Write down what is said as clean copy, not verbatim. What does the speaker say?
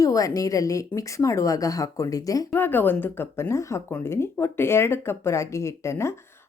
ನೀರಲ್ಲಿ ಮಿಕ್ಸ್ ಮಾಡುವಾಗ ಹಾಕ್ಕೊಂಡಿದ್ದೆ. ಇವಾಗ 1 ಕಪ್ಪನ್ನು ಹಾಕ್ಕೊಂಡಿದ್ದೀನಿ. ಒಟ್ಟು 2 ಕಪ್ ರಾಗಿ ಹಿಟ್ಟನ್ನು.